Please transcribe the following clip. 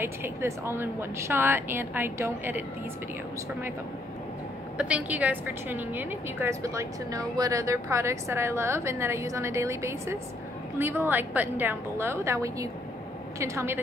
I take this all in one shot and I don't edit these videos from my phone. But thank you guys for tuning in. If you guys would like to know what other products that I love and that I use on a daily basis, leave a like button down below. That way you can tell me that